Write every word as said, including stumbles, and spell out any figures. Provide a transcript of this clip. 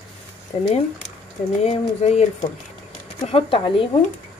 تمام تمام زي الفل. نحط عليهم.